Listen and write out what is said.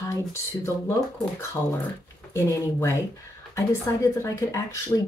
Tied to the local color in any way, I decided that I could actually